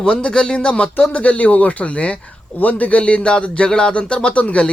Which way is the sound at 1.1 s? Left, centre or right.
Left.